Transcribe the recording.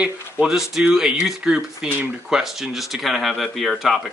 We'll just do a youth group themed question just to kind of have that be our topic.